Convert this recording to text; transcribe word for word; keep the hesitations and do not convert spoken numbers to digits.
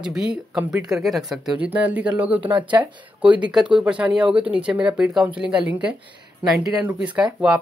भी कंप्लीट करके रख सकते हो। जितना जल्दी कर लोगे उतना अच्छा है। कोई दिक्कत कोई परेशानी होगी तो नीचे मेरा पेड काउंसलिंग का लिंक है, ninety nine rupees का है, वो आप।